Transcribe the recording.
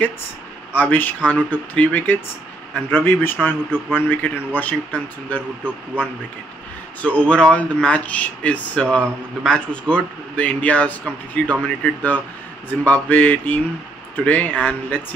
Wickets, Avesh Khan who took 3 wickets, and Ravi Bishnoi who took 1 wicket, and Washington Sundar who took 1 wicket. So overall the match was good. The India has completely dominated the Zimbabwe team today, and let's see.